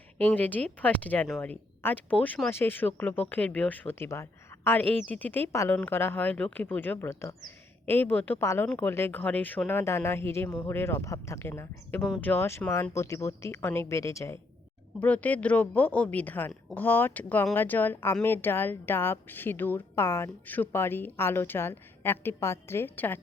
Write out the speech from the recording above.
ইংরেজি 1 জানুয়ারি। আজ পৌষ মাসের শুক্লপক্ষের বৃহস্পতিবার, আর এই তিথিতেই পালন করা হয় লক্ষ্মী পুজো ব্রত। এই ব্রত পালন করলে ঘরে সোনা দানা হিরে মোহরের অভাব থাকে না এবং যশ মান প্রতিপত্তি অনেক বেড়ে যায়। ব্রতের দ্রব্য ও বিধান: ঘট, গঙ্গাজল, আমের ডাল, ডাব, সিঁদুর, পান, সুপারি, আলো চাল একটি পাত্রে।